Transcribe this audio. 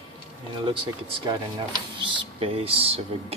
And it looks like it's got enough space of a